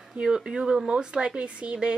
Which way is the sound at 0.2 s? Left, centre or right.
Centre.